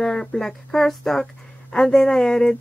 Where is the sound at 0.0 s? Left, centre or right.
Centre.